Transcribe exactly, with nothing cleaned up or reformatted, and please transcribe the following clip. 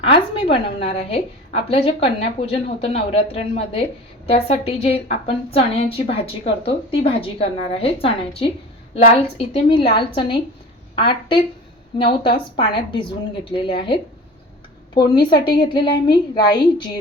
आज मी बनवणार आहे आपलं जे कन्यापूजन होतं नवरात्रांमध्ये, त्यासाठी जे आपण चण्याची भाजी करतो ती भाजी करणार आहे चण्याची. लाल इथे मी लाल चणे आठ ते नऊ तास पाण्यात भिजवून घेतलेले आहेत. फोडणीसाठी घेतलेले आहे मी राई, जीर.